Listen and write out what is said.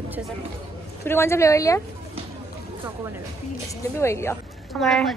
अच्छा से। तूने कौन सा फ्लेवर लिया? चोको बनाना। इसने भी वही लिया। हमारे।